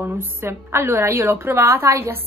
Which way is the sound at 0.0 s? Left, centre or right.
Right.